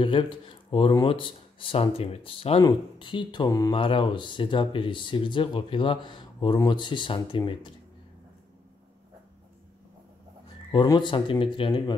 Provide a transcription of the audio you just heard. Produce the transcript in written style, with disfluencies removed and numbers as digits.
ვიღებთ 40 სანტიმეტრს. ანუ თითო მარაოს ზედაპირის სიგრძე ყოფილა 40 სანტიმეტრი. 40 სანტიმეტრიანი.